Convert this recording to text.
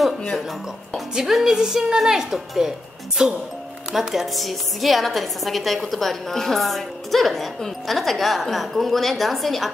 ね、なんか自分に自信がない人って、そう、待って、私すげえあなたに捧げたい言葉あります。例えばね、あなたが、まあ、今後ね、男性にア